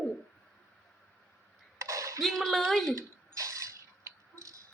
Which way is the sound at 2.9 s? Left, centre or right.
Right.